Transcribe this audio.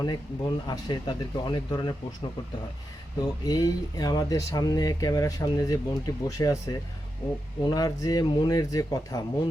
অনেক বোন আসে, তাদেরকে অনেক ধরনের প্রশ্ন করতে হয়। তো এই আমাদের সামনে ক্যামেরার সামনে যে বোনটি বসে আছে, ওনার যে মনের যে কথা, মন।